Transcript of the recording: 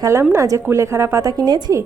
দেখালাম না যে কুলেখাড়া পাতা কিনেছি।